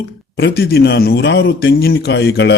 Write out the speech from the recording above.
ಪ್ರತಿದಿನ ನೂರಾರು ತೆಂಗಿನಕಾಯಿಗಳ.